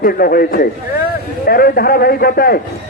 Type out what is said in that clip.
হয়েছে। এরই ধারাবাহিকতায়।